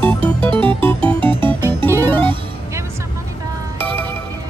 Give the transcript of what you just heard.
Thank you. Gave us our money back. Thank you.